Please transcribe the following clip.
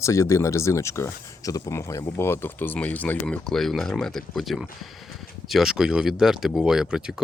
Це єдина резиночка, що допомагає, бо багато хто з моїх знайомих клеїв на герметик, потім тяжко його віддерти, буває, протікає.